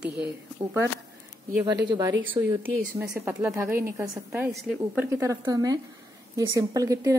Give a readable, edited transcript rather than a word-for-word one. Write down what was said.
है। ऊपर ये वाली जो बारीक सुई होती है इसमें से पतला धागा ही निकल सकता है, इसलिए ऊपर की तरफ तो हमें ये सिंपल गिट्टी।